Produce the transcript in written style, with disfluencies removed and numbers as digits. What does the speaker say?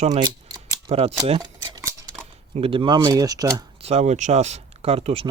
Pracy, gdy mamy jeszcze cały czas kartusz.